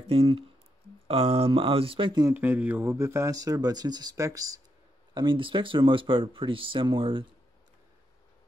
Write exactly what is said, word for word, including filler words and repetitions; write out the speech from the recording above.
Um, I was expecting it to maybe be a little bit faster, but since the specs, I mean, the specs for the most part are pretty similar.